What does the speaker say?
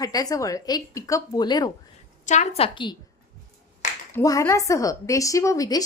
फाट्याजवळ एक pickup Bolero चार चाकी वाहनासह देशी व विदेशी.